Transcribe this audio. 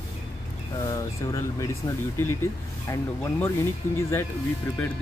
Several medicinal utilities. And one more unique thing is that we prepared.